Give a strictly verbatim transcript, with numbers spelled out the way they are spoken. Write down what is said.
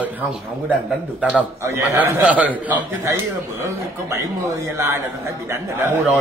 Không, không có đang đánh được tao đâu. Ờ vậy hả? Không, chứ thấy bữa có bảy mươi like là tao thấy bị đánh rồi đó. Mua rồi.